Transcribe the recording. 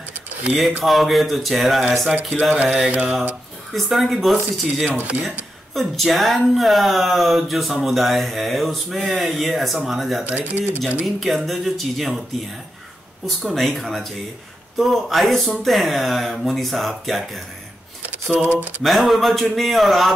ये खाओगे तो चेहरा ऐसा खिला रहेगा, इस तरह की बहुत सी चीज़ें होती हैं। तो जैन जो समुदाय है उसमें ये ऐसा माना जाता है कि ज़मीन के अंदर जो चीज़ें होती हैं उसको नहीं खाना चाहिए। तो आइए सुनते हैं मुनि साहब क्या कह रहे हैं। मैं हूं विमल चुन्नी और आप।